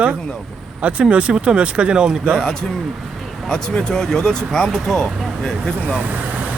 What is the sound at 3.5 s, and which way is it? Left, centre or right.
Speech, centre.